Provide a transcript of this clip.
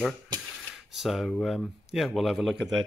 So yeah, we'll have a look at that.